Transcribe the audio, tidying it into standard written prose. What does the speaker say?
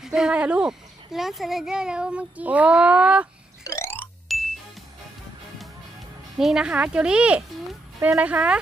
เป็นอะไรอะลูก เรื่องสไลเดอร์แล้วเมื่อกี้ โอ้ นี่นะคะเกลลี่ เป็นอะไรคะ